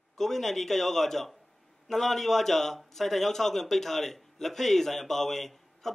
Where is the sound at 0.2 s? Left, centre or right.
Centre.